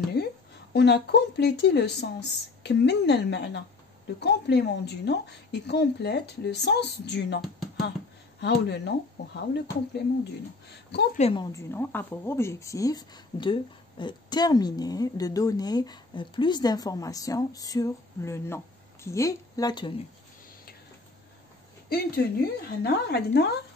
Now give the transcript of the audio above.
On a complété le sens. كملنا المعنى. Le complément du nom, il complète le sens du nom. ها هاو le nom وهاو le complément du nom. Complément du nom a pour objectif de terminer, de donner plus d'informations sur le nom qui est la tenue. Une tenue, هنا عندنا.